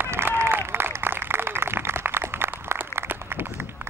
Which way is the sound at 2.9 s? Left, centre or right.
Right.